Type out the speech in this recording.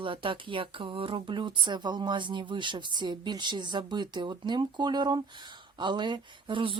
Так як роблю це в алмазній вишивці, більшість забити одним кольором, але розумію.